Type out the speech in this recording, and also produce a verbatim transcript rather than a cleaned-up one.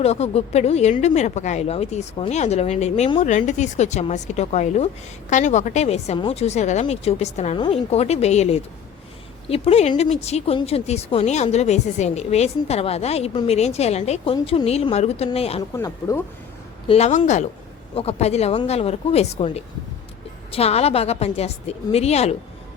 ఇప్పుడు ఒక గుప్పెడు ఎండు మిరపకాయలు అవి తీసుకొని అందులో వేయండి. మేము రెండు తీసుకొచ్చాము మస్కిటో కాయలు, కానీ ఒకటే వేసాము. చూసారు కదా, మీకు చూపిస్తున్నాను, ఇంకొకటి వేయలేదు. ఇప్పుడు ఎండుమిర్చి కొంచెం తీసుకొని అందులో వేసేసేయండి. వేసిన తర్వాత ఇప్పుడు మీరు ఏం చేయాలంటే, కొంచెం నీళ్ళు మరుగుతున్నాయి అనుకున్నప్పుడు లవంగాలు ఒక పది లవంగాల వరకు వేసుకోండి, చాలా బాగా పనిచేస్తుంది. మిరియాలు.